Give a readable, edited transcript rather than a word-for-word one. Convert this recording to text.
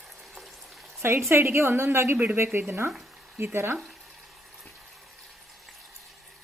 Side ಸೈಡಿಗೆ ಒಂದೊಂದಾಗಿ ಬಿಡಬೇಕು ಇದನ್ನು ಈ ಥರ.